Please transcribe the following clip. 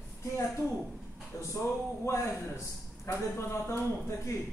Quem é tu? Eu sou o Esdras. Cadê tua nota 1? Tá aqui.